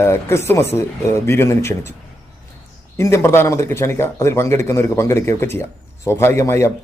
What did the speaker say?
Christmas വിരുന്നിന് ക്ഷണിച്ചു. Indian പ്രധാനമന്ത്രിക്ക് ക്ഷണിക്കുക, അതിൽ പങ്കെടുക്കുന്നവർക്ക് പങ്കെടുക്കുകയൊക്കെ ചെയ്യാം. സ്വാഭാവികമായി.